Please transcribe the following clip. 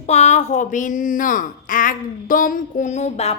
পা হবেন না, একদম কোনো।